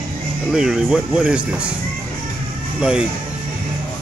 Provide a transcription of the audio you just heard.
Literally, what is this? Like,